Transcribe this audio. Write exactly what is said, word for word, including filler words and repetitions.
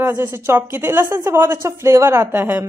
से चॉप किए थे। लहसुन से बहुत अच्छा फ्लेवर आता है।